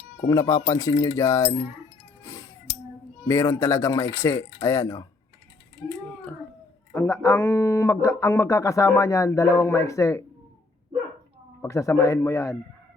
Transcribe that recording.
Kung napapansin nyo dyan, meron talagang maiksi. Ayan oh. Ang magkakasama niyan, dalawang maiksi. Pagsasamahin mo yan.